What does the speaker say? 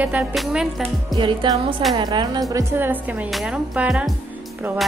Qué tal pigmentan. Y ahorita vamos a agarrar unas brochas de las que me llegaron para probar.